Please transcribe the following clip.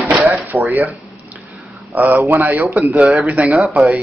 Back for you. When I opened everything up, I